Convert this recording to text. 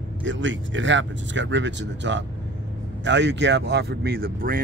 It leaked. It happens. It's got rivets in the top. Alucab offered me the brand